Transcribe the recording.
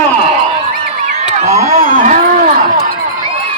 ఆహా.